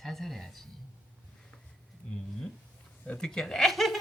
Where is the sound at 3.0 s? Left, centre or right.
Centre.